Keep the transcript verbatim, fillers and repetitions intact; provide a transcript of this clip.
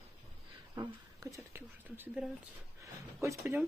А, котятки уже там собираются. Коть, пойдем?